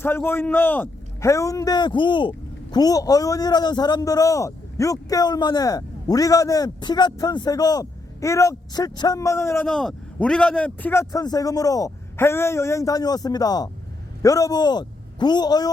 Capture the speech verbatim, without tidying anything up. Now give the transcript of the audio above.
살고 있는 해운대구 구의원이라는 사람들은 육 개월 만에 우리가 낸 피 같은 세금 일억 칠천만 원이라는 우리가 낸 피 같은 세금으로 해외여행 다녀왔습니다. 여러분, 구의원